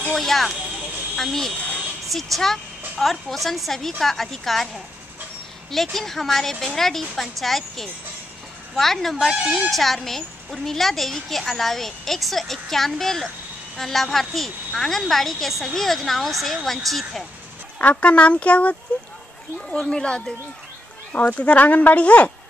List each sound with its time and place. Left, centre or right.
0.1 s speech: centre
17.7 s speech: left
19.9 s speech: centre